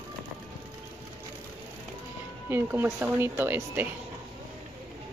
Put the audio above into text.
Miren cómo está bonito este.